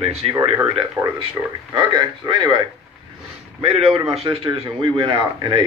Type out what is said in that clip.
So you've already heard that part of the story. Okay, so anyway, made it over to my sister's and we went out and ate.